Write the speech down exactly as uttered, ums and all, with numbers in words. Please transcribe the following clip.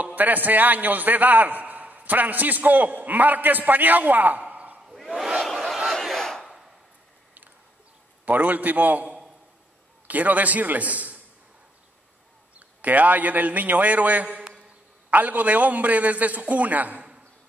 trece años de edad, Francisco Márquez Paniagua. Por último, quiero decirles que hay en el niño héroe algo de hombre desde su cuna.